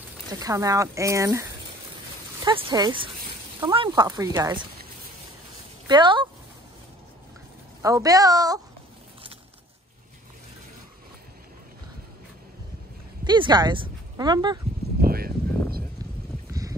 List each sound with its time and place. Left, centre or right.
0.3 s speech: centre
5.9 s speech: centre
7.8 s speech: centre
13.2 s speech: centre
15.0 s a sound: right